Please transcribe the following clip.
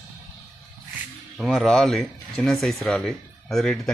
அப்புறமா இறாலு, சின்ன சைஸ் இறாலு, அது ரேட்டு.